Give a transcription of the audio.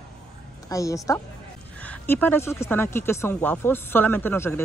Ahí está. Y para esos que están aquí, que son waffles, solamente nos regresan.